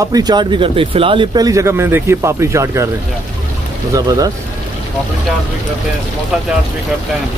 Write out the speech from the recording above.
पापड़ी चाट भी करते हैं। फिलहाल ये पहली जगह मैंने देखी है पापड़ी चाट कर रहे हैं। ज़बरदस्त। पापड़ी चाट भी करते हैं, समोसा चाट भी करते हैं।